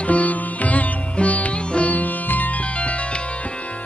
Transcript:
(no speech)